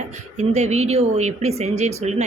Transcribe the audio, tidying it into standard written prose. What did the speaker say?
இந்த வீடியோ எப்படி செஞ்சேன்னு சொல்லி நான்.